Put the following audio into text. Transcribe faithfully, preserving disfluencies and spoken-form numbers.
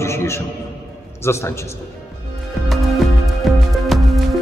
Dzisiejszym dniu. Zostańcie z Bogiem.